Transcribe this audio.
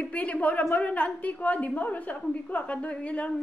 Pili mo ra na auntie ko, di mo ra sa akong gikuha kadto ilang.